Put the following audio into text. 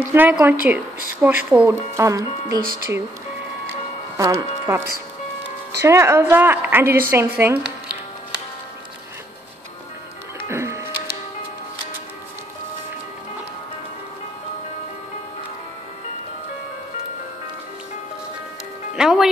Now you're going to squash fold these two flaps. Turn it over and do the same thing. Now what